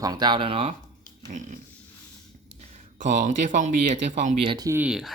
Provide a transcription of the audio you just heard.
ของเจ้าแล้วเนาะ ของเจ๊ฟองเบียร์เจ๊ฟองเบียร์ที่